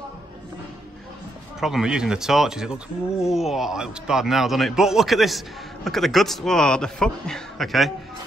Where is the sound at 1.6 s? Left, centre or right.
Centre.